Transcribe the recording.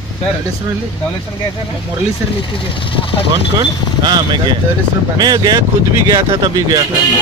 Sir धवलेश्वरम गए थे ना? मुरली सर लेके गए। कौन कौन? हाँ मैं गया, खुद भी गया था, तभी गया था।